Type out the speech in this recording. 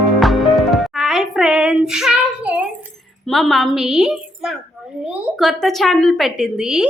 Hi friends, మా mummy కొత్త channel పెట్టింది.